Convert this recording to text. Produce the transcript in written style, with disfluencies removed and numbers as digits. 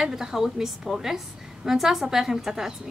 בתחרות מיס פרוגרס, ואני רוצה לספר לכם קצת על עצמי.